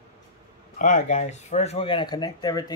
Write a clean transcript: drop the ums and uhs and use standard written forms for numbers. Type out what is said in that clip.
Alright guys, first we're gonna connect everything.